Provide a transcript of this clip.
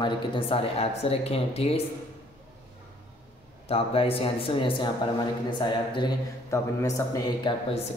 हमारे कितने सारे ऐप्स रखे हैं, ठीक है। तो आप गाइस यहाँ जैसे यहाँ पर हमारे कितने सारे ऐप रखे हैं, तो आप इनमें से अपने एक ऐप को।